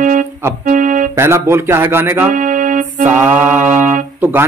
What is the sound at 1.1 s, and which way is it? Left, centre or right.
Speech, right.